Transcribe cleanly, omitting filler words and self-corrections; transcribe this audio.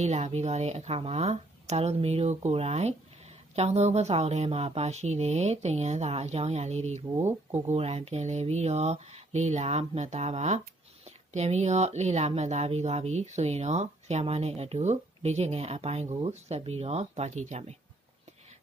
လေ့လာပြီးသွားတဲ့အခါမှာ သားတို့သမီးတို့ကိုယ်တိုင် ကျောင်းသုံးဖတ်စာအုပ်ထဲမှာပါရှိတဲ့သင်ခန်းစာအကြောင်းအရာလေးတွေကို ကိုကိုယ်တိုင်ပြန်လည်ပြီးတော့လေ့လာမှတ်သားပါ။ ပြန်ပြီးတော့လေ့လာမှတ်သားပြီးသွားပြီဆိုရင်တော့ ဆရာမနဲ့အတူလေ့ကျင့်ခန်းအပိုင်းကိုဆက်ပြီးတော့သွားကြည့်ကြမယ်။